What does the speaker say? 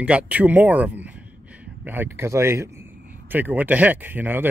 Got two more of them because I figure what the heck, you know,